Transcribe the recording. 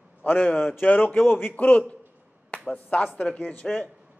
અને ચહેરો કેવો વિકૃત. બસ શાસ્ત્ર કહે છે.